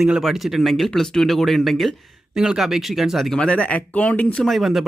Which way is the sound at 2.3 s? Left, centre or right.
Centre.